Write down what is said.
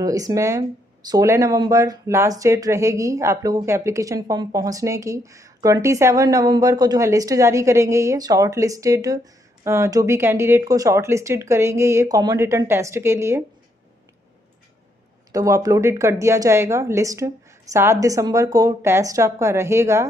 इसमें 16 नवंबर last date रहेगी आप लोगों के एप्लीकेशन फॉर्म पहुंचने की। 27 नवंबर को जो है लिस्ट जारी करेंगे ये, शॉर्ट लिस्टेड जो भी कैंडिडेट को शॉर्ट लिस्टेड करेंगे ये common written test के लिए, तो वो अपलोडेड कर दिया जाएगा लिस्ट। 7 दिसंबर को टेस्ट आपका रहेगा।